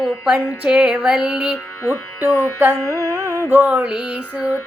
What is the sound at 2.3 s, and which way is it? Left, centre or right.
Music, left.